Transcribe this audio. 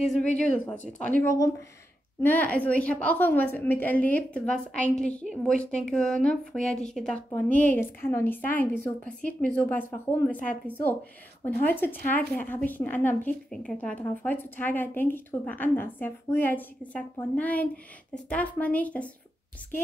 Diesem Video, das weiß ich jetzt auch nicht warum. Ne, also ich habe auch irgendwas miterlebt, was eigentlich, wo ich denke, ne, früher hätte ich gedacht, boah, nee, das kann doch nicht sein, wieso passiert mir sowas, warum, weshalb, wieso? Und heutzutage habe ich einen anderen Blickwinkel darauf. Heutzutage denke ich drüber anders. Ja, früher hätte ich gesagt, boah, nein, das darf man nicht, das geht.